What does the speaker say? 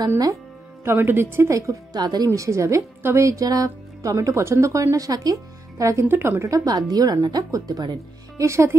রান্নায় টমেটো দিচ্ছি, তাই খুব তাড়াতাড়ি মিশে যাবে। তবে যারা টমেটো পছন্দ করেন না শাকে, তারা কিন্তু টমেটোটা বাদ দিয়েও রান্নাটা করতে পারেন। এর সাথে।